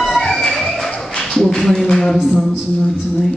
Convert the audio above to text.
We're playing a lot of songs from that tonight.